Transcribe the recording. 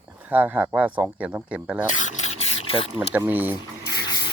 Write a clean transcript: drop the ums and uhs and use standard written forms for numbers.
ถ้าหากว่า2เข็ม3เข็มไปแล้ว มันจะมี